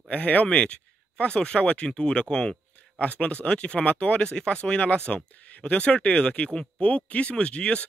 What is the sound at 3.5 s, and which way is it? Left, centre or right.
Speech, left.